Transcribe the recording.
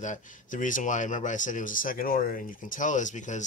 That the reason why I remember I said it was a second order, and you can tell, is because